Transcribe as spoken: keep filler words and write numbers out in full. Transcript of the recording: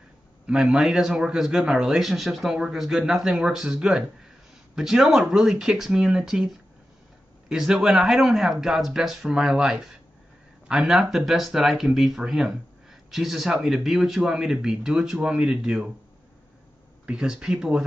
My money doesn't work as good. My relationships don't work as good. Nothing works as good. But you know what really kicks me in the teeth? Is that when I don't have God's best for my life, I'm not the best that I can be for Him. Jesus, help me to be what you want me to be, do what you want me to do. Because people with